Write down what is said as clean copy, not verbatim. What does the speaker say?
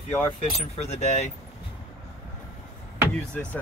If you are fishing for the day, use this